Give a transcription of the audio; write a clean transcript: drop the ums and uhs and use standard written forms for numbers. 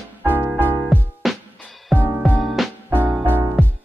(no speech)